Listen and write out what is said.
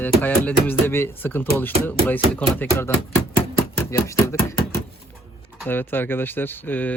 Kayar ledimizde bir sıkıntı oluştu. Burayı silikona tekrardan yapıştırdık. Evet arkadaşlar.